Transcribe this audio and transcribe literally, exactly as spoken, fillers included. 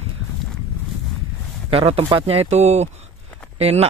Karena tempatnya itu enak.